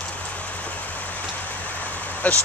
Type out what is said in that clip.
A